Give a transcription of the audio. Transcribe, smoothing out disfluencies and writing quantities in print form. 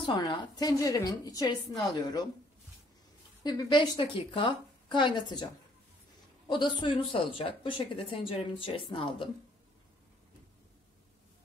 Sonra tenceremin içerisine alıyorum ve bir 5 dakika kaynatacağım. O da suyunu salacak. Bu şekilde tenceremin içerisine aldım.